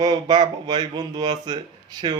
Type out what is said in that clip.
বাবু ভাই বন্ধু আছে, সেও।